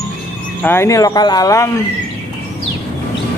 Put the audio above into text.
Nah, ini lokal alam.